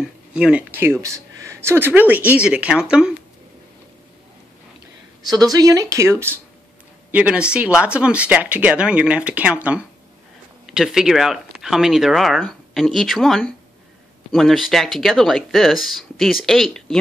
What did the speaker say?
Unit cubes. So it's really easy to count them. So those are unit cubes. You're going to see lots of them stacked together, and you're going to have to count them to figure out how many there are. And each one, when they're stacked together like this, these 8